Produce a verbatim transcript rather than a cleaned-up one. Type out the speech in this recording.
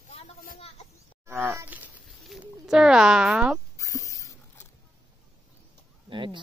Sarap. Next.